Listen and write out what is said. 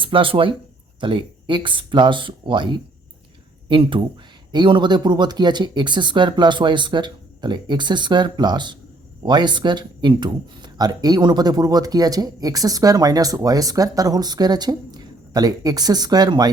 Plus Y, তাহলে x plus Y into এই অনুপাতের পূর্বপদ কী আছে? X square plus Y square, তাহলে X square plus Y square into, আর এই অনুপাতে পূর্বপদ কী আছে? X square minus Y square, তার হোল স্কোয়ার আছে, তাহলে এক্স স্কোয়ার।